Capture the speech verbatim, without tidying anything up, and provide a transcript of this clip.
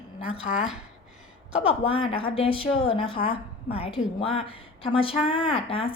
นะคะ ก็บอกว่านะคะ nature นะคะ หมายถึงว่าธรรมชาตินะ